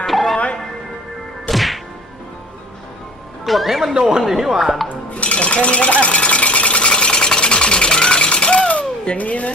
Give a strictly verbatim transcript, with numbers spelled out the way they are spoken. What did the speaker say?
ร้อย กดให้มันโดนดิพี่หวาน แค่นี้ก็ได้ อย่างนี้นะ